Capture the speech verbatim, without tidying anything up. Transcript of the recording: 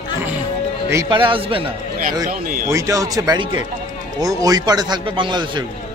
এই পারে আসবে না, ওইটা হচ্ছে ব্যারিকেড, ওর ওই পারে থাকবে বাংলাদেশের।